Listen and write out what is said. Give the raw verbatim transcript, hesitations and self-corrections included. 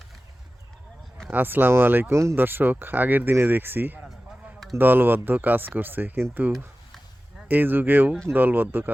আসসালামু আলাইকুম দর্শক, আগের দিনে দেখছি দলবদ্ধ কাজ করছে, কিন্তু এই যুগেও দলবদ্ধ কাজ।